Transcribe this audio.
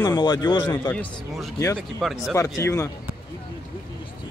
Молодежно так. Есть мужики Нет? такие, парни, да, Спортивно.